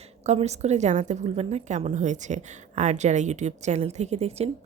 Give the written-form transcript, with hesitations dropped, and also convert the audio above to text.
Comments করে জানাতে ভুলবেন না কেমন হয়েছে। আর যারা ইউটিউব চ্যানেল থেকে দেখছেন,